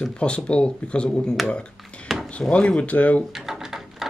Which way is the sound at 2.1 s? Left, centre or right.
Centre.